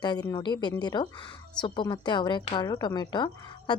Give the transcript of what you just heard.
ಇದ್ದೀನಿ ನೋಡಿ, ಬೆಂದಿರೋ ಸೊಪ್ಪು ಮತ್ತು ಅವರೆಕಾಳು, ಟೊಮೆಟೊ. ಅದು.